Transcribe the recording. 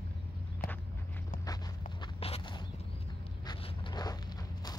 (no speech)